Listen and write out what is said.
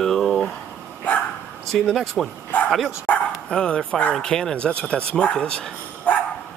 See you in the next one. Adios. Oh, they're firing cannons. That's what that smoke is.